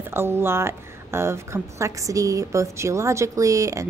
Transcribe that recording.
A lot of complexity, both geologically and